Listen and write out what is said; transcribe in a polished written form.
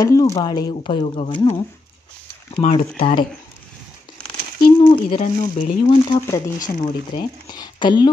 ಕಲ್ಲು ಬಾಳೆಯ ಉಪಯೋಗವನ್ನು ಮಾಡುತ್ತಾರೆ. ಇನ್ನು ಇದನ್ನು ಬೆಳೆಯುವಂತಹ ಪ್ರದೇಶ ನೋಡಿದರೆ ಕಲ್ಲು.